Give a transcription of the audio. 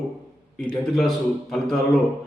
ఈ 10th class ఫలితాలలో.